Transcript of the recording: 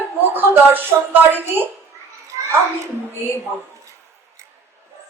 মুখ দর্শন করেনি, আমি মেয়ে বলি।